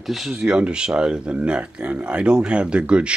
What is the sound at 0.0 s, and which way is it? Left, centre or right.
Speech, centre.